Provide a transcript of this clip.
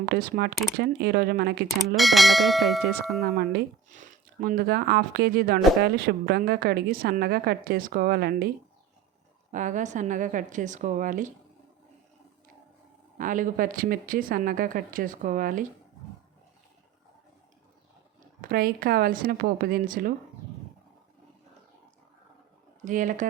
To smart kitchen. ఈరోజు మన కిచెన్లో దొండకాయ ఫ్రై చేసుకుందామండి. ముందుగా హాఫ్ కేజీ దొండకాయలు శుభ్రంగా కడిగి సన్నగా కట్ చేసుకోవాలండి. బాగా సన్నగా కట్ చేసుకోవాలి. 4 పచ్చిమిర్చి సన్నగా కట్ చేసుకోవాలి. ఫ్రైకి కావాల్సిన పోపు దినుసులు: జీలకర్ర.